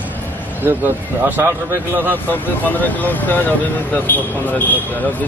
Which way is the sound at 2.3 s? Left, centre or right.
Left.